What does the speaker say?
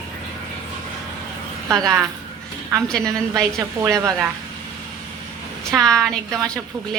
बघा आमच्या ननंदबाईच्या पोळ्या बघा, छान एकदम अशा फुगल्या.